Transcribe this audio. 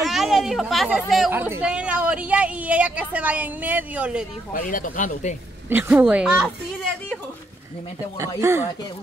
Ah, le dijo, pásese usted en la orilla y ella que se vaya en medio, le dijo. Para irla tocando usted. Bueno. Así le dijo. Mi mente voló ahí, todavía que.